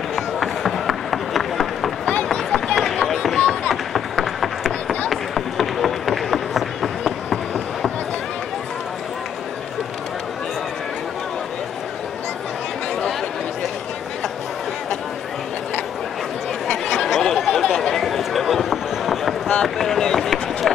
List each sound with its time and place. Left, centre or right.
0.1 s run: centre
3.3 s a sound: centre
3.9 s run: centre
16.9 s a sound: centre
17.5 s chatter: centre
19.5 s run: centre